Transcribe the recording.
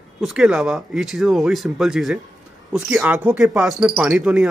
उसके अलावा ये चीज़ें तो हो गई सिंपल चीज़ें। उसकी आंखों के पास में पानी तो नहीं।